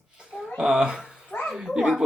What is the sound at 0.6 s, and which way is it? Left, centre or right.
Speech, centre.